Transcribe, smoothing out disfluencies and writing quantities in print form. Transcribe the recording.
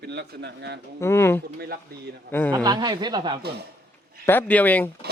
เป็นลักษณะงานของ อืม คนไม่รักดีนะครับ เออ หันหลังให้เซตละสามต้น แป๊บเดียวเอง